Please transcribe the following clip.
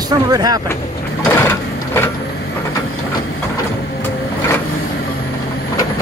Some of it happen.